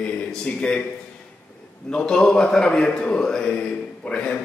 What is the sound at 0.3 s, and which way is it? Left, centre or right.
Speech, centre.